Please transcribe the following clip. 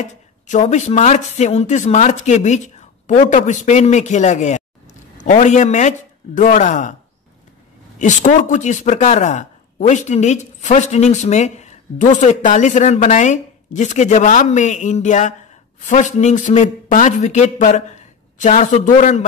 24 मार्च से 29 मार्च के बीच port of Spain में खेला गया और यह मैच ड्रॉ रहा। स्कोर कुछ इस प्रकार रहा। West Indies first innings में 241 रन बनाए, जिसके जवाब में India first innings में 5 विकेट पर 402 रन।